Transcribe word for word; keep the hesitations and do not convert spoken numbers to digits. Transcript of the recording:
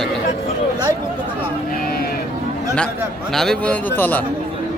না, নাভি পর্যন্ত তলা।